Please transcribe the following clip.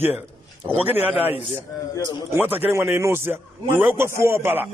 Girl, ọkwa gị na ya daa isi nwatakịrị nwa na ịnụ ụsị ya wee kwefuo ọbara.